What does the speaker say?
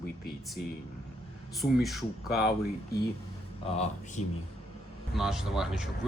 Робити ці сумішу кави і хімії. Наш заварничок.